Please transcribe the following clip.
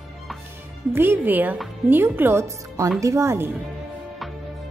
We wear new clothes on Diwali.